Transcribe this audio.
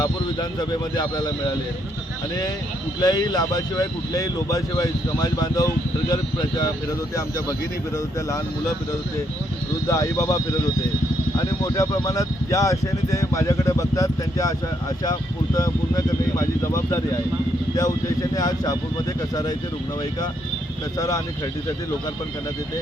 शहापूर विधानसभेमध्ये आपल्याला मिळाले आणि कुठल्याही लाभाशिवाय, कुठल्याही लोभाशिवाय समाज बांधव घर प्रचार फिरत होते, आमच्या भगिनी फिरत होत्या, लहान मुलं फिरत होते, वृद्ध आईबाबा फिरत होते आणि मोठ्या प्रमाणात ज्या आशेने ते माझ्याकडे बघतात त्यांच्या आशा पूर्ण करणे ही माझी जबाबदारी आहे. त्या उद्देशाने आज शहापूरमध्ये कसारा येथे रुग्णवाहिका कसारा आणि खर्डीसाठी लोकार्पण करण्यात येते.